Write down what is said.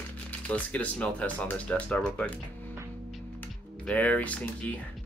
So let's get a smell test on this Death Star real quick. Very stinky.